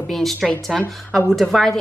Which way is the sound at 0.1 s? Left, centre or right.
Centre.